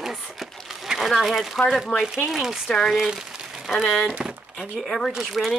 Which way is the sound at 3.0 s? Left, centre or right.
Centre.